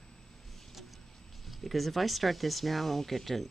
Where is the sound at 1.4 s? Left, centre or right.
Centre.